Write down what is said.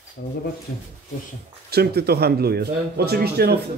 No zobaczcie, proszę. Czym ty to handlujesz? Oczywiście no.